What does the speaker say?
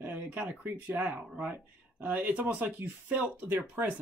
It kind of creeps you out, right? It's almost like you felt their presence.